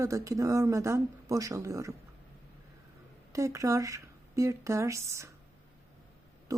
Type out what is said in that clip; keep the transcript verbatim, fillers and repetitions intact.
Sıradakini örmeden boş alıyorum. Tekrar bir ters.